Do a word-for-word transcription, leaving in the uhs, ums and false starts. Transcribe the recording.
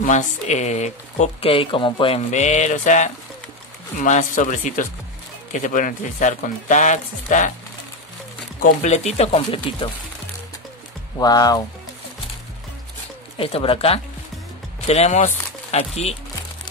Más eh, cupcake, como pueden ver, o sea, más sobrecitos que se pueden utilizar con tags. Está completito, completito. Wow. Esto por acá. Tenemos aquí.